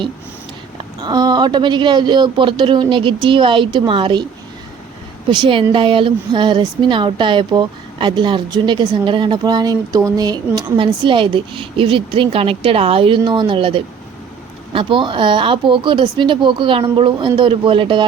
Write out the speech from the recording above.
Automatically അത് പുറത്തൊരു നെഗറ്റീവായിട്ട് മാറി. പക്ഷേ എന്തായാലും റസ്മിൻ ഔട്ടായപ്പോൾ അതിൽ അർജുന്റെയൊക്കെ സങ്കടം കണ്ടപ്പോഴാണ് എനിക്ക് മനസ്സിലായത് ഇവർ ഇത്രയും കണക്റ്റഡ് ആയിരുന്നോ എന്നുള്ളത്. അപ്പോൾ ആ പോക്ക്, റസ്മിന്റെ പോക്ക് കാണുമ്പോഴും എന്തോ ഒരു പോലെ കേട്ടോ.